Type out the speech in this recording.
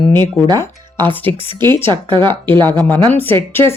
అన్నీ కూడా ఆ స్టిక్స్కి చక్కగా ఇలాగ మనం సెట్ చేసి.